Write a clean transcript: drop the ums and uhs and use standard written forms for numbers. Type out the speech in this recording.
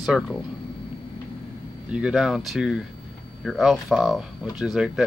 Circle. You go down to your ELF file, which is right there.